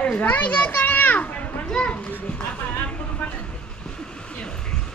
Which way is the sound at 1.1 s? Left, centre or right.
Left.